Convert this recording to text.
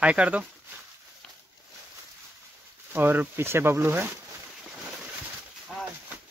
हाय कर दो। और पीछे बबलू है।